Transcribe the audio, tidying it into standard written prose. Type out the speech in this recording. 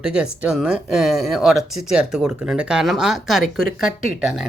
Just ഒന്ന് ഉടച്ച് ചേർത്ത് കൊടുക്കുന്നുണ്ട്. കാരണം ആ കറിക്കൊരു കട്ടി കിട്ടാനാണ്.